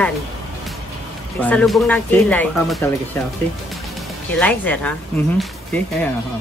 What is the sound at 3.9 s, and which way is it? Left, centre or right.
Speech, centre.